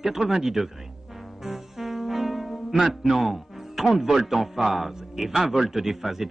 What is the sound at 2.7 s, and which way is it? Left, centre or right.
Speech, centre.